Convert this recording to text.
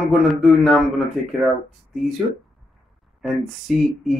I'm gonna do now, I'm gonna take it out this one and see.